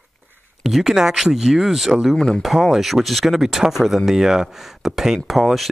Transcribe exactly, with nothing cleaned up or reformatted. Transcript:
You can actually use aluminum polish, which is gonna be tougher than the, uh, the paint polish.